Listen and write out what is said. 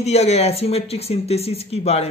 दिया गया asymmetric synthesis के बारे।